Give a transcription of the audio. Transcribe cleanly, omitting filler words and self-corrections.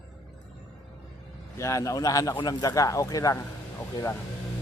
Yan, naunahan ako ng daga. Okay lang, okay lang.